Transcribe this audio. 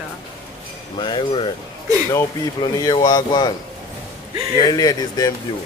My word. Now people in here walk on. Your ladies them view.